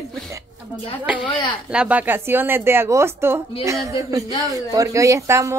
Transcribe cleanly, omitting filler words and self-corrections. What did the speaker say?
Ya acabó las vacaciones de agosto. Vienen de final. Porque hoy estamos.